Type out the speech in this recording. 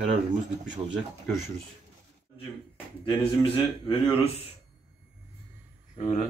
Teraryumumuz bitmiş olacak. Görüşürüz. Denizimizi veriyoruz. Şöyle.